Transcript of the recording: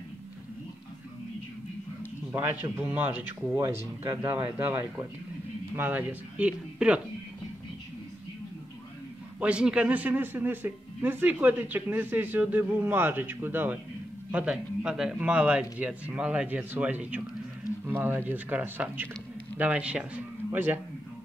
Бачу бумажечку, Озенька. Давай, давай, котик. Молодец. И вперед. Озенька, неси, неси, неси. Неси, котичок, неси сюди бумажечку. Давай. Подай, подай. Молодец, молодец, Озичок. Молодец, красавчик. Давай ще раз. Озя.